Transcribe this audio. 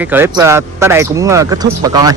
Cái clip tới đây cũng kết thúc bà con ơi.